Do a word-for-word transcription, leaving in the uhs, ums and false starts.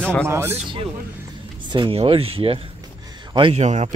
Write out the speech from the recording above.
Não, olha o estilo. Senhor Gia. Olha, João, é uma